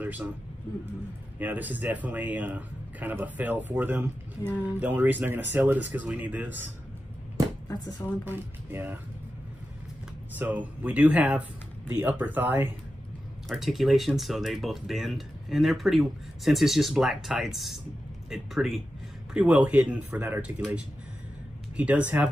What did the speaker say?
Huh? Mm-mm. Yeah, this is definitely kind of a fail for them. Yeah. The only reason they're going to sell it is because we need this. That's the selling point. Yeah. So we do have the upper thigh articulation, so they both bend, and they're pretty, since it's just black tights, it pretty well hidden for that articulation. He does have